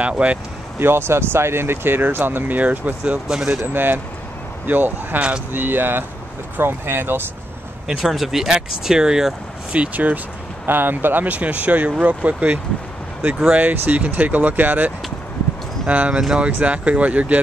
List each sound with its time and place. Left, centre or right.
0.0 s speech: right
0.7 s speech: right
3.3 s speech: centre
3.6 s speech: right
8.0 s speech: centre
9.8 s speech: right
15.9 s speech: right